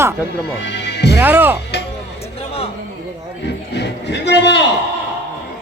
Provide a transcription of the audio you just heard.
ಚಂದ್ರಮ. ಯಾರು? ಚಂದ್ರಮ.